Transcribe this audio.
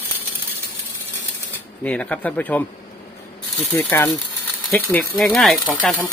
นี่นะครับท่านผู้ชม วิธีการเทคนิคง่าย ๆ ของการทำ